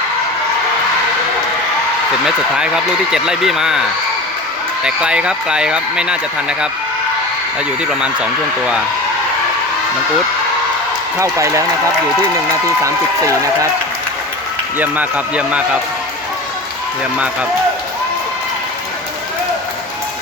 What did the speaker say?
10 เมตรสุดท้ายครับลูกที่ 7 ไล่บี้มา แต่ไกลครับไกลครับไม่น่าจะทันนะครับ แล้วอยู่ที่ประมาณ 2 ช่วงตัว น้องกู๊ด เข้าไปแล้วนะครับ อยู่ที่1นาที34นะครับ เยี่ยมมากครับ เยี่ยมมากครับ เยี่ยมมากครับ